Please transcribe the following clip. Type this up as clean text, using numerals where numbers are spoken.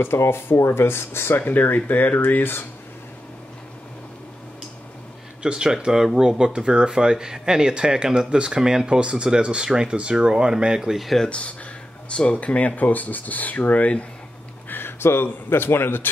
With all four of his secondary batteries. Just check the rule book to verify. Any attack on this command post, since it has a strength of 0, automatically hits. So the command post is destroyed. So that's one of the